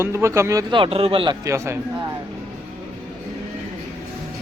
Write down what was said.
2 रुपये कमी होते तर 18 रुपयाला लागते, असं आहे.